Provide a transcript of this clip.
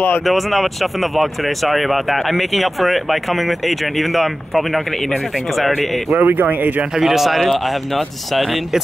Vlog. There wasn't that much stuff in the vlog today, sorry about that. I'm making up for it by coming with Adrian, even though I'm probably not going to eat anything because I already ate. Where are we going, Adrian? Have you decided? I have not decided. It's